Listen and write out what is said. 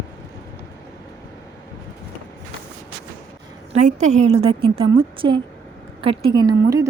ರೈತ ಹೇಳುವುದಕ್ಕಿಂತ ಮುಂಚೆ ಕಟ್ಟಿಗೆಯನ್ನು ಮುರಿದು.